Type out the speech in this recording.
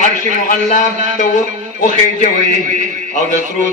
عرش معلا ته وخېژوئ او د سرو.